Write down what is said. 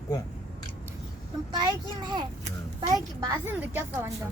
좀 빨긴 해. 빨기 맛은 느꼈어 완전.